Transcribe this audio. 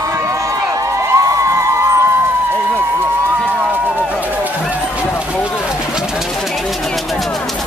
Hey, look, you take it out of photo. You gotta hold it, and then let go.